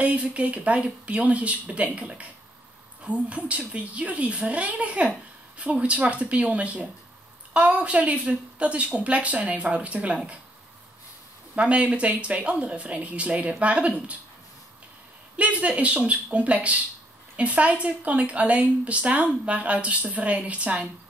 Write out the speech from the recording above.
Even keken beide pionnetjes bedenkelijk. Hoe moeten we jullie verenigen? Vroeg het zwarte pionnetje. Oh, zei Liefde, dat is complex en eenvoudig tegelijk. Waarmee meteen twee andere verenigingsleden waren benoemd. Liefde is soms complex. In feite kan ik alleen bestaan waar uitersten verenigd zijn.